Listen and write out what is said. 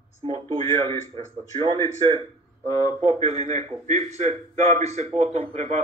Smo tu jeli ispred svlačionice, popili neko pivce, da bi se potom prebacili.